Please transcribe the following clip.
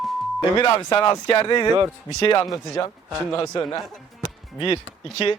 Emir abi sen askerdeydin. 4. Bir şey anlatacağım şundan sonra. 1, 2.